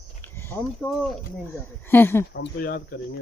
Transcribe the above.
हम तो नहीं जा रहे। हम तो याद करेंगे।